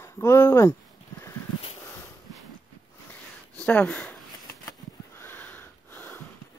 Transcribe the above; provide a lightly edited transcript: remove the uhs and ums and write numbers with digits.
Glue and stuff.